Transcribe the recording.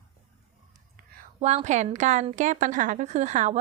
วางแผนการแก้ปัญหาก็คือหา